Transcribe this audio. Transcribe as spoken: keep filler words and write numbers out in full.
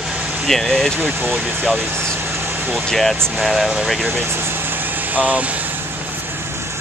Again, it's really cool. You get to see all these cool jets and that on a regular basis. Um,